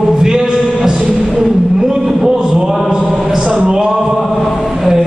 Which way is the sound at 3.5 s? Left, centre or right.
Centre.